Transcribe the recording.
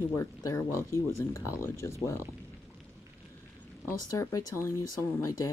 He worked there while he was in college as well. I'll start by telling you some of my